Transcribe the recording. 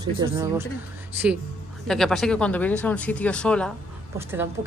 Sitios nuevos. Sí. Lo que pasa es que cuando vienes a un sitio sola, pues te da un poquito.